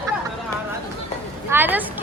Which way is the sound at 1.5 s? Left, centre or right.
Centre.